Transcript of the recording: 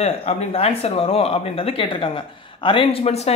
அப்படின்ற ஆன்சர் வரும் அப்படின்றது கேட்டிருக்காங்க. அரேஞ்ச்மெண்ட்ஸ்னால்.